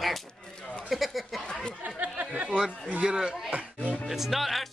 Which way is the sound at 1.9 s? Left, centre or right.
Right.